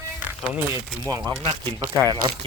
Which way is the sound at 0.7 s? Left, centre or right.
Right.